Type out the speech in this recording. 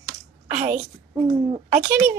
I can't even.